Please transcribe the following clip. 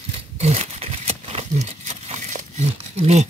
นี่ นี่ นี่